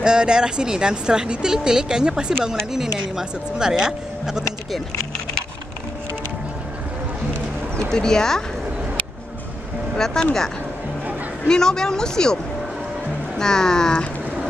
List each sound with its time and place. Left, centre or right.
0.0 s speech: centre
7.9 s speech: centre
9.9 s speech: centre
11.4 s speech: centre
13.4 s speech: centre